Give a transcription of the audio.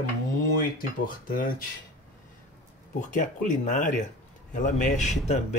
Muito importante, porque a culinária, ela mexe também.